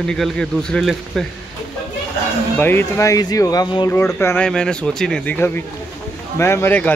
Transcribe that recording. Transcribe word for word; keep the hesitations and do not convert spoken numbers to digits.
निकल के दूसरे लिफ्ट पे। भाई इतना इजी होगा मॉल रोड पे आना है, मैंने सोची नहीं थी कभी। मैं मेरे घर।